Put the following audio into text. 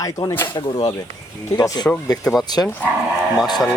Iconic একটা গরু হবে, ঠিক আছে। দর্শক দেখতে পাচ্ছেন মাশাআল্লাহ।